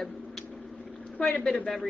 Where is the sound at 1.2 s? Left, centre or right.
Left.